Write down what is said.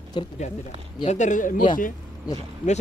Tidak, tidak. Ya. Saya emosi. Ya, Pak.